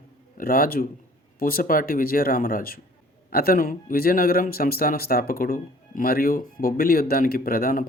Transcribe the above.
రాజు పూసపాటి విజయరామరాజు. అతను విజయనగరం సంస్థాన స్థాపకుడు మరియు బొబ్బిలి యుద్ధానికి ప్రధాన.